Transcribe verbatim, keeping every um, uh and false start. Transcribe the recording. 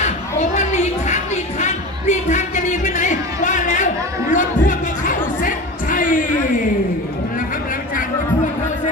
บอกว่าหลีกทางหลีกทางหลีกทางจะหลีกไปไหนว่าแล้วรถพ่วงก็เข้าเส้นชัย นะครับหลังจากรถพ่วงเข้าเส้น